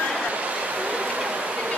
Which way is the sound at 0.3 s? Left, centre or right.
Right.